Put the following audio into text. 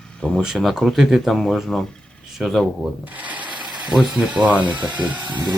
Тому що накрутити там можна що завгодно. Ось непоганий такий, друзі.